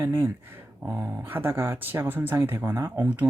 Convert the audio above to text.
하다가 치아가 손상이 되거나 엉뚱한